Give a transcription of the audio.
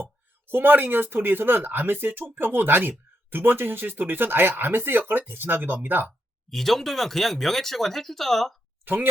호마리 인연 스토리에서는 아메스의 총평 후 난입, 두 번째 현실 스토리에선 아예 아메스의 역할을 대신하기도 합니다. 이 정도면 그냥 명예칠관 해주자.